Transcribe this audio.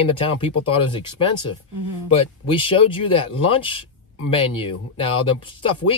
To town, people thought it was expensive. But we showed you that lunch menu. Now, the stuff we